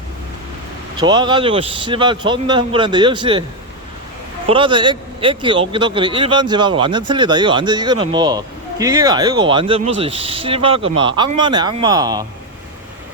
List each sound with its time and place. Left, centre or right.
0.9 s a man's voice: centre
4.4 s a man's voice: centre